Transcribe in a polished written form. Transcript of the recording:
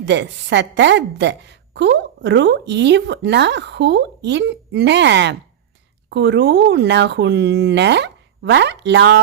சதத் கு ரு இவ் ந ஹு இன் ந குரு நஹுன்ன வ லா.